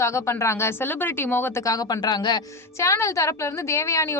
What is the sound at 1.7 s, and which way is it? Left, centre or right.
Speech, left.